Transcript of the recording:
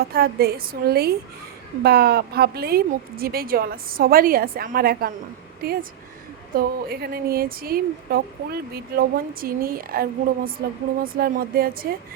কথা শুনলেই বা ভাবলেই মুখ জিভে জল আসে, সবারই আসে, আমার একার না, ঠিক আছে? তো এখানে নিয়েছি টককুল, বিট লবণ, চিনি আর গুঁড়ো মশলা। গুঁড়ো মশলার মধ্যে আছে।